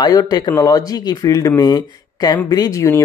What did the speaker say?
Biotechnology की field में Cambridge.